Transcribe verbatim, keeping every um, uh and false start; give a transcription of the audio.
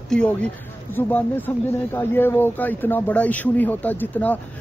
होगी। ज़ुबानें समझने का ये वो का इतना बड़ा इशू नहीं होता जितना।